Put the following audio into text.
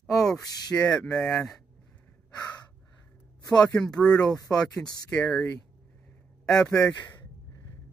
Oh shit, man. Fucking brutal, fucking scary. Epic.